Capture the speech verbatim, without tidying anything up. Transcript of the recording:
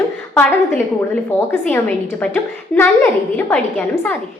പഠനത്തിൽ കൂടുതൽ ഫോക്കസ് ചെയ്യാൻ വേണ്ടിയിട്ട് പറ്റും, നല്ല രീതിയിൽ പഠിക്കാനും സാധിക്കും.